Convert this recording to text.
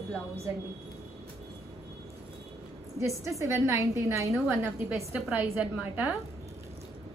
Blouse అండి. Just 799, one of the best price అనమాట.